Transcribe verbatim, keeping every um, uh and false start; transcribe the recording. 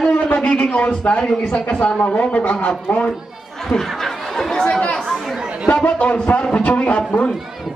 Ano yung magiging all-star? Yung isang kasama mo, mukhang half moon. Dapat all-star featuring half moon.